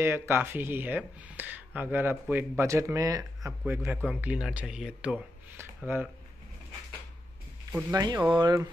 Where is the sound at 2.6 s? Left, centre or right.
Right.